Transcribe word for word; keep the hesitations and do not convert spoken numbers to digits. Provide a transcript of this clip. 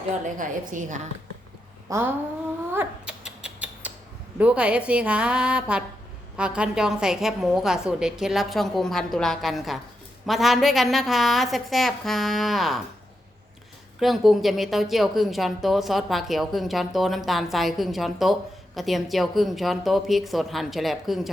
ยอดเลยค่ะ FC ค่ะ ป๊อด ดูค่ะ FC ค่ะ ผัดผักคันจองใส่แคบหมูค่ะ สูตรเด็ดเคล็ดลับช่องกุมพันตุลากันค่ะ มาทานด้วยกันนะคะแซ่บๆค่ะ เครื่องปรุงจะมีเต้าเจี้ยวครึ่งช้อนโต๊ะซอสผักเขียวครึ่งช้อนโต๊ะน้ำตาลทรายครึ่งช้อนโต๊ะกระเทียมเจียวครึ่งช้อนโต๊ะพริกสดหั่นแฉลบครึ่ง